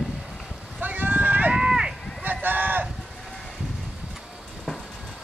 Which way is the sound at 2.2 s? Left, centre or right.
Right.